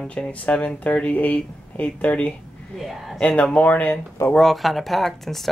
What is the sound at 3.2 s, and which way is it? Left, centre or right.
Speech, left.